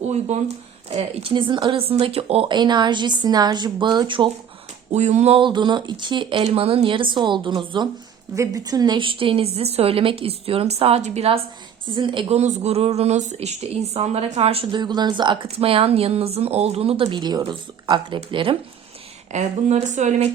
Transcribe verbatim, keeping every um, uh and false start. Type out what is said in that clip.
Uygun. E, ikinizin arasındaki o enerji, sinerji bağı çok uyumlu olduğunu, iki elmanın yarısı olduğunuzu ve bütünleştiğinizi söylemek istiyorum. Sadece biraz sizin egonuz, gururunuz, işte insanlara karşı duygularınızı akıtmayan yanınızın olduğunu da biliyoruz akreplerim. E, bunları söylemek.